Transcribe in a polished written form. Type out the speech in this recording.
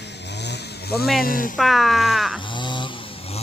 บ่แม่นป่า